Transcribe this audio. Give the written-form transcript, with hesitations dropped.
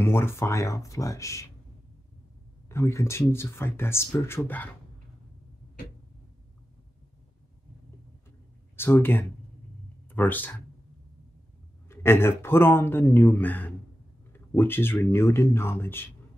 Mortify our flesh. And we continue to fight that spiritual battle. So again, verse 10. And have put on the new man, which is renewed in knowledge.